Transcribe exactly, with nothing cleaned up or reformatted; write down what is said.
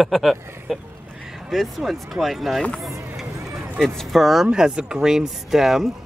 This one's quite nice. It's firm, has a green stem.